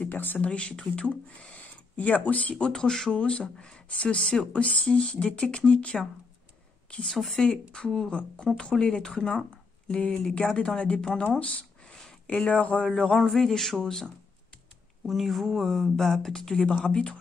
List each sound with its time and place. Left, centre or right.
0.0 s speech: left
0.4 s speech: left
2.5 s speech: centre
3.1 s speech: left
7.1 s speech: centre
7.4 s speech: centre
11.8 s a sound: centre
12.4 s speech: left
12.8 s speech: centre
15.0 s speech: centre
16.8 s speech: centre